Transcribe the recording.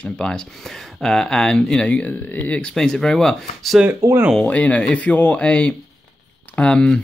And bias, and you know, it explains it very well. So all in all, you know, if you're a